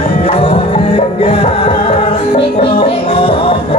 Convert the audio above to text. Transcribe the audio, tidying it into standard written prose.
Ayo enggal.